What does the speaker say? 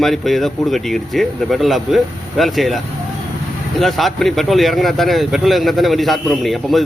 மாதிரி போய் ஏதோ கூடு கட்டிக்கிடுச்சு. இந்த பெட்ரோல் லாப்பு வேலை செய்யலை. இதெல்லாம் ஸ்டார்ட் பண்ணி பெட்ரோல் இறங்கினா தானே வண்டி ஸ்டார்ட் பண்ண முடியும். அப்போ.